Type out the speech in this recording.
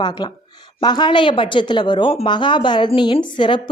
பார்க்கலாம். மகாலய பட்சத்தில் வரும் மகாபரணியின் சிறப்பு.